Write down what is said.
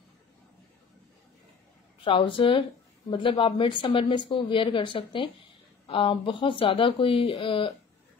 Trouser, मतलब आप mid summer में इसको वेयर कर सकते हैं। बहुत ज़्यादा कोई।